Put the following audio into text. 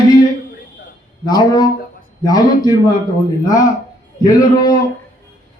ನಾವು ಯಾವುದೂ ತೀರ್ಮಾನ ತಗೊಂಡಿಲ್ಲ. ಕೆಲವರು.